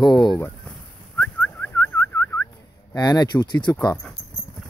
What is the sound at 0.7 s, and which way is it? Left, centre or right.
Turkey, centre.